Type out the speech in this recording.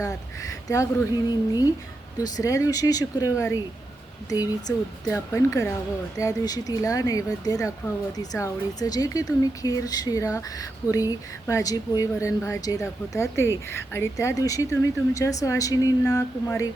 त्या गृहिणींनी दुसऱ्या दिवशी शुक्रवारी देवीचं उद्यापन करावं. त्या दिवशी तिला नैवेद्य दाखवावं, तिचं आवडीचं जे काही तुम्ही खीर, शिरा, पुरी, भाजी, पोळी, वरण भात जे दाखवता ते. आणि त्या दिवशी तुम्ही तुमच्या सुवासिनींना, कुमारी.